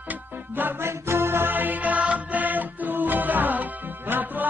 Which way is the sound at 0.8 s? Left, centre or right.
Right.